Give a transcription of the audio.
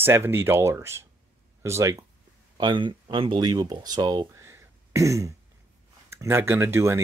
$70. It was like unbelievable. So not going to do any.